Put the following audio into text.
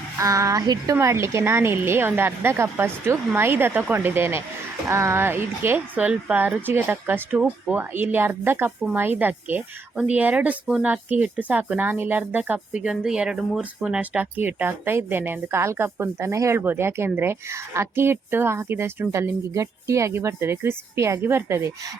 ಹಿಟ್ಟು ಮಾಡಲಿಕ್ಕೆ ನಾನಿಲ್ಲಿ ಒಂದು ಅರ್ಧ ಕಪ್ಪಷ್ಟು ಮೈದಾ ತಗೊಂಡಿದ್ದೇನೆ. ಇದಕ್ಕೆ ಸ್ವಲ್ಪ ರುಚಿಗೆ ತಕ್ಕಷ್ಟು ಉಪ್ಪು. ಇಲ್ಲಿ ಅರ್ಧ ಕಪ್ಪು ಮೈದಾಕ್ಕೆ ಒಂದು 2 ಸ್ಪೂನ್ ಅಕ್ಕಿ ಹಿಟ್ಟು ಸಾಕು. ನಾನಿಲ್ಲಿ ಅರ್ಧ ಕಪ್ಪಿಗೆ ಒಂದು 2-3 ಸ್ಪೂನಷ್ಟು ಅಕ್ಕಿ ಹಿಟ್ಟು ಹಾಕ್ತಾ ಇದ್ದೇನೆ. ಒಂದು ಕಾಲು ಕಪ್ಪು ಅಂತಲೇ ಹೇಳ್ಬೋದು. ಯಾಕೆಂದರೆ ಅಕ್ಕಿ ಹಿಟ್ಟು ಹಾಕಿದಷ್ಟು ಉಂಟಲ್ಲ, ನಿಮಗೆ ಗಟ್ಟಿಯಾಗಿ ಬರ್ತದೆ, ಕ್ರಿಸ್ಪಿಯಾಗಿ ಬರ್ತದೆ.